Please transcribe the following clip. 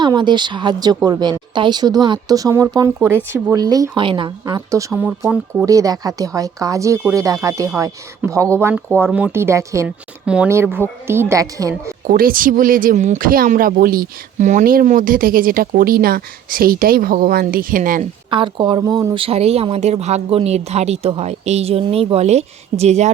আমাদের সাহায্য করবেন। তাই শুধু আত্মসমর্পণ করেছি বললেই হয় না, আত্মসমর্পণ করে দেখাতে হয়, কাজে করে দেখাতে হয়। ভগবান কর্মটি দেখেন, মনের ভক্তি দেখেন। করেছি বলে যে মুখে আমরা বলি, মনের মধ্যে থেকে যেটা করি না সেইটাই ভগবান দেখে নেন। আর কর্ম অনুসারেই আমাদের ভাগ্য নির্ধারিত হয়। এই জন্যেই বলে যে যার।